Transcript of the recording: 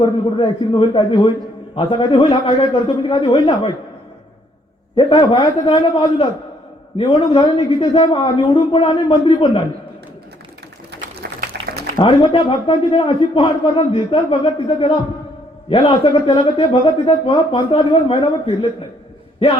कुठे ॲक्सिडेंट होईल, काहीतरी होईल, असं काहीतरी होईल, हा काय काय करतो म्हणजे काहीतरी होईल ना वाईट. ते काय व्हायचं राहिलं बाजूलाच. निवडणूक झाली आणि गीते साहेब निवडून पण आणि मंत्री पण झाले. आणि मग त्या भक्तांची ते अशी पहाट करणार, जिथं बघत तिथं त्याला याला असं कर त्याला कर, ते भगत तिथं 15 दिवस महिनाभर फिरलेच नाही. हे.